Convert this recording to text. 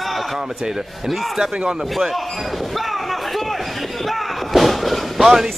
A commentator, and he's stepping on the foot. Oh, and he